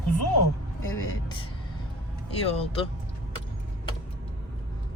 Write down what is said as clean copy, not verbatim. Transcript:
Kuzu. Evet. İyi oldu.